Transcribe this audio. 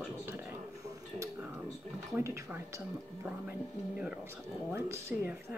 Today. I'm going to try some ramen noodles. Let's see if that